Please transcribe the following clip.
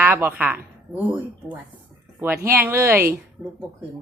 บ่ค่ะ อุ้ยปวด ปวดแห้งเลย ลุกบ่ขึ้น